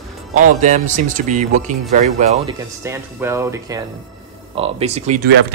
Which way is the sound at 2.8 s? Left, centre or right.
Centre.